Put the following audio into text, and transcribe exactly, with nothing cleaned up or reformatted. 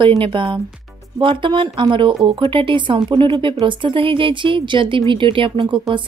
କରିନେବା। ବର୍ତ୍ତମାନ ଆମର ଓଉ ଖଟାଟି ସମ୍ପୂର୍ଣ୍ଣ ରୂପେ ପ୍ରସ୍ତୁତ ହୋଇଯାଇଛି। ଯଦି ଭିଡ଼ିଓଟି ଆପଣଙ୍କୁ ପସନ୍ଦ।